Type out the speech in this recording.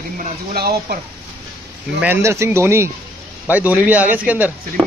महेंद्र सिंह धोनी, भाई धोनी भी आ गए इसके अंदर।